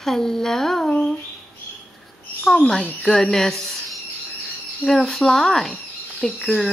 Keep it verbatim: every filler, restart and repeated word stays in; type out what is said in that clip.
Hello. Oh my goodness. You're gonna fly, big girl.